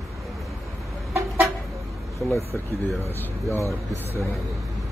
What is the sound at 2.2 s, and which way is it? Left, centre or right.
Speech, left.